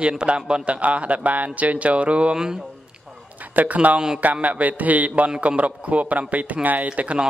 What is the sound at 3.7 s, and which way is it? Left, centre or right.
Speech, right.